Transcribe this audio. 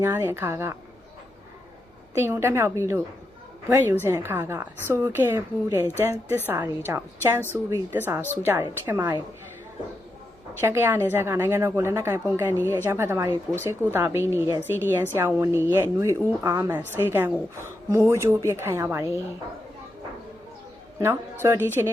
ညာတဲ့အခါကတင်ုံတက်မြောက်ပြီးလို့ဘွဲ့ယူစဉ်အခါကစိုးခဲ့ဘူးတဲ့ကျန်းသစ္စာတွေကြောင့်ကျန်းစူးပြီးသစ္စာစူးကြတယ်ထင်ပါတယ်။ရှမ်းကရနယ်စပ်ကနိုင်ငံတော်ကိုလက်နက်ကိုင်ပုံကန်နေတဲ့အကြမ်းဖက်သမားတွေကိုစေကူတာပေးနေတဲ့ CDM ဆရာဝန်တွေရဲ့နှွေဦးအာမန်ဆေးကန်းကိုမိုးကြိုးပစ်ခံရပါတယ်။နော်ဆိုတော့ဒီချိန်